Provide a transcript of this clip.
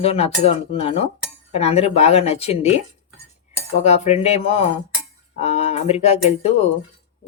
నచ్చదో అనుకున్నాను, కానీ అందరూ బాగా నచ్చింది. ఒక ఫ్రెండ్ ఏమో అమెరికాకి వెళ్తూ.